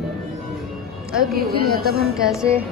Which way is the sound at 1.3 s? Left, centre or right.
Right.